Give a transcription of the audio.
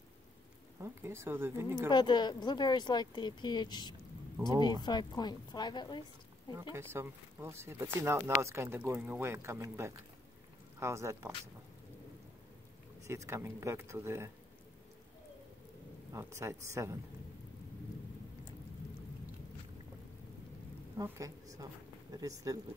Okay, so the vinegar. But the blueberries like the pH to be 5.5 at least, I think. Okay, so we'll see. But see, now it's kind of going away and coming back. How is that possible? See, it's coming back to the outside 7. Okay, so there is a little bit.